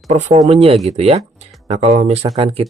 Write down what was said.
performanya gitu ya. Nah, kalau misalkan kita